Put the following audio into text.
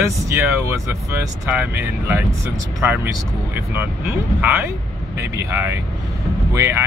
This year was the first time in like since primary school, if not high, maybe high, where I